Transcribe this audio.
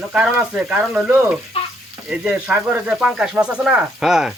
কারণ আছে, কারণ হলো এই যে সাগরে যে পাঙ্কাশ মাছ আছে না, হ্যাঁ।